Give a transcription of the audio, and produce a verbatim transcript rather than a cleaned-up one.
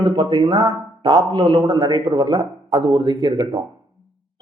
வந்து பார்த்தீங்கன்னா டாப் லெவலில் கூட நிறைய பேர் வரல, அது ஒரு திக்கு இருக்கட்டும்.